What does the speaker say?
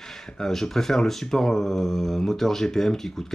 Je préfère le support moteur GPM qui coûte